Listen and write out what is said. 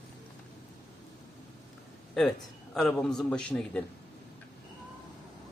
Evet, arabamızın başına gidelim.